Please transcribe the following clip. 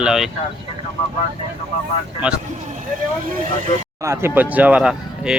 મસ્ત. આથી ભજીયાવાળા એ.